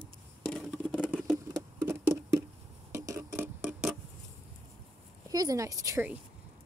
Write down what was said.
Here's a nice tree.